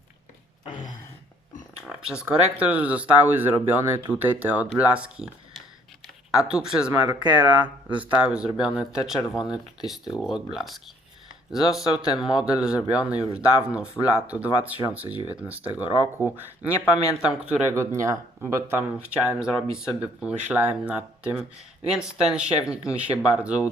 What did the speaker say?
Przez korektor zostały zrobione tutaj te odblaski. A tu przez markera zostały zrobione te czerwone tutaj z tyłu odblaski. Został ten model zrobiony już dawno, w lato 2019 roku. Nie pamiętam którego dnia, bo tam chciałem zrobić sobie, pomyślałem nad tym, więc ten siewnik mi się bardzo